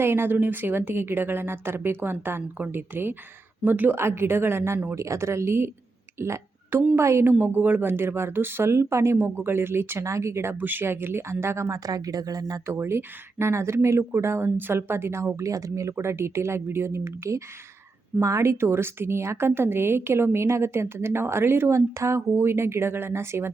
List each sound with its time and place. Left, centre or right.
0.0 s a woman's voice: right
6.1 s music: right
6.9 s a woman's voice: right
7.3 s a woman's voice: right
10.6 s a woman's voice: right
11.9 s speech: right
12.6 s a woman's voice: right
18.5 s a woman's voice: right